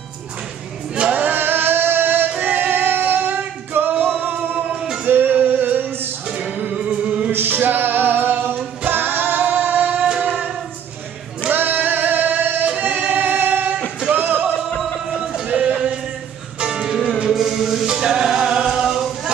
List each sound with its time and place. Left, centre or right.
1.1 s music: right
2.4 s female singing: right
4.0 s music: right
6.2 s music: right
7.1 s music: right
7.3 s music: right
10.0 s music: right
11.5 s music: right
12.7 s singing: right
14.1 s music: right
15.1 s music: centre
15.4 s music: right